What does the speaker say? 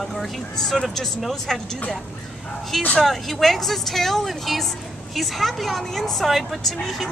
Or he sort of just knows how to do that. He wags his tail and he's happy on the inside, but to me he